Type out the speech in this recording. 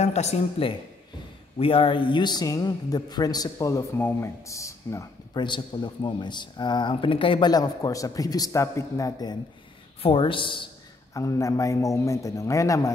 Lang kasimple. We are using the principle of moments. No, the principle of moments. Ang pinagkaiba lang, of course, sa previous topic natin, force ang may moment. Ano? Ngayon naman,